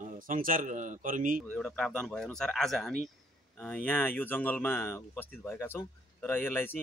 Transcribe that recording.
सञ्चारकर्मी एउटा प्रावधान भएअनुसार आज हामी यहाँ यो जङ्गलमा उपस्थित भएका छौँ र यसलाई चाहिँ।